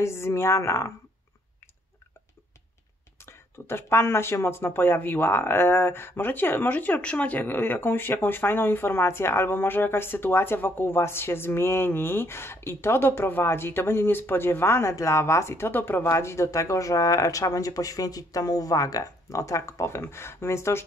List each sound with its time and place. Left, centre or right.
0.0 s speech: left
3.3 s speech: left